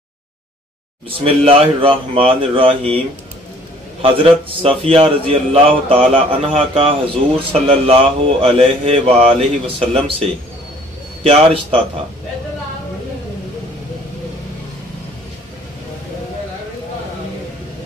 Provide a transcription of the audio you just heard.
बिस्मिल्लाहिर्रहमानिर्रहीम। हज़रत सफ़िया रज़ी अल्लाह ताला अन्हा का हज़ूर सल्लल्लाहु अलैहि वसल्लम से क्या रिश्ता था?